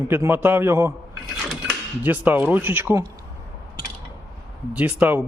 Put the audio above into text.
Підмотав його, дістав ручечку, дістав.